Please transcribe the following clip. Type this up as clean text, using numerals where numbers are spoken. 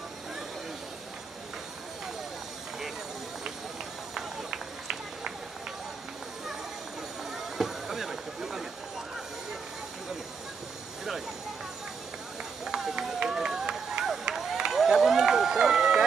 Cap.